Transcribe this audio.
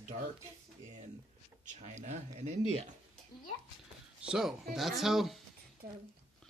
Dark in China and India. Yeah. So that's how.